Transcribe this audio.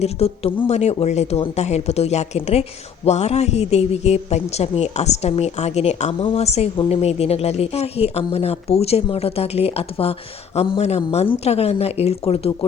ತುಂಬಾ ಒಳ್ಳೆಯದು ಅಂತ ಹೇಳ್ಬೋದು. ಯಾಕೆಂದರೆ ವಾರಾಹಿ ದೇವಿಗೆ ಪಂಚಮಿ, ಅಷ್ಟಮಿ ಹಾಗೆಯೇ ಅಮಾವಾಸ್ಯೆ, ಹುಣ್ಣಿಮೆ ದಿನಗಳಲ್ಲಿ ವಾರಾಹಿ ಅಮ್ಮನ ಪೂಜೆ ಮಾಡೋದಾಗಲಿ ಅಥವಾ ಅಮ್ಮನ ಮಂತ್ರಗಳನ್ನು ಹೇಳ್ಕೊಳ್ಳೋದು ಕೂಡ.